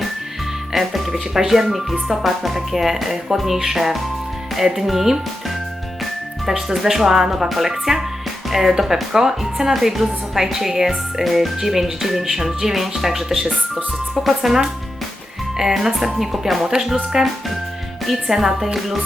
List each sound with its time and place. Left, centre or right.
0.7 s speech: centre
6.7 s speech: centre
15.7 s speech: centre